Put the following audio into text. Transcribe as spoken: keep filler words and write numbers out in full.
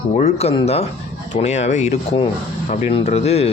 ஒழுக்கம்தான் துணையாகவே இருக்கும் அப்படின்றது.